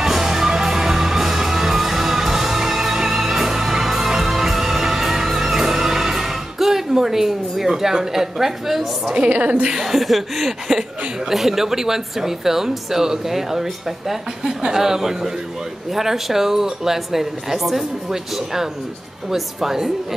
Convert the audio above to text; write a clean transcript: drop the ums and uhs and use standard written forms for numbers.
Good morning. We are down at breakfast and nobody wants to be filmed, so okay, I'll respect that. We had our show last night in Essen, which was fun.